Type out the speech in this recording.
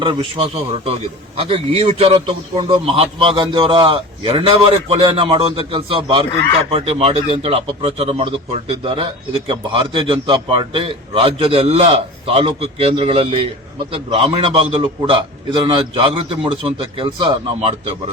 ವಿಶ್ವಾಸ ಹೊರಟೋಗಿದೆ. ಹಾಗಾಗಿ ಈ ವಿಚಾರ ತೆಗೆದುಕೊಂಡು ಮಹಾತ್ಮ ಗಾಂಧಿಯವರ ಎರಡನೇ ಬಾರಿ ಕೊಲೆಯನ್ನ ಮಾಡುವಂತ ಕೆಲಸ ಭಾರತೀಯ ಜನತಾ ಪಾರ್ಟಿ ಮಾಡಿದೆ ಅಂತೇಳಿ ಅಪಪ್ರಚಾರ ಮಾಡೋದಕ್ಕೆ ಹೊರಟಿದ್ದಾರೆ. ಇದಕ್ಕೆ ಭಾರತೀಯ ಜನತಾ ಪಾರ್ಟಿ ರಾಜ್ಯದ ಎಲ್ಲ ತಾಲೂಕು ಕೇಂದ್ರಗಳಲ್ಲಿ ಮತ್ತೆ ಗ್ರಾಮೀಣ ಭಾಗದಲ್ಲೂ ಕೂಡ ಇದನ್ನ ಜಾಗೃತಿ ಮೂಡಿಸುವಂತ ಕೆಲಸ ನಾವು ಮಾಡ್ತೇವೆ.